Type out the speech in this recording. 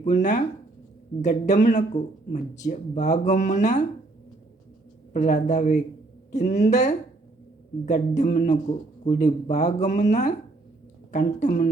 వైపున గడ్డమునకు మధ్య భాగమున, పెదవి కింద గడ్డమునకు కుడి భాగమున, కంఠమున.